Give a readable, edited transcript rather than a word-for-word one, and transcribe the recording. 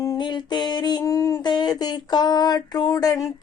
தெரிந்தது காற்றுடன்.